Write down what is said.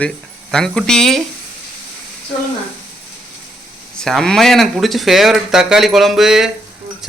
தங்கக்குட்டி. சொல்லுங்க. செம்மையா எனக்கு பிடிச்ச ஃபேவரட் தக்காளி குழம்பு.